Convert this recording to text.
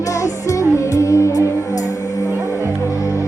Веселі.